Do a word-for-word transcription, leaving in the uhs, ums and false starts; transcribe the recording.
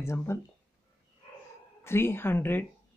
Example three hundred.